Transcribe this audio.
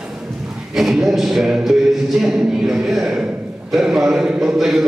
Chwileczkę, to jest dziennik. Ja wiem. Ten Marek od tego.